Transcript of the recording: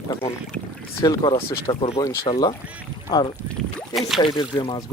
এখন সেল করার চেষ্টা করব ইনশাল্লাহ। আর এই সাইডের যে মাছগুলো।